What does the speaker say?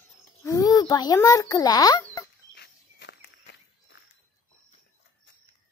பயமா இருக்குல்ல?